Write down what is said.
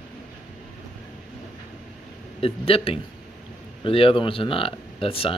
It's dipping, where the other ones are not. That's sign.